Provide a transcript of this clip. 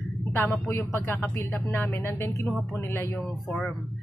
Tama po yung pagkaka-fill up namin and then kinuha po nila yung form.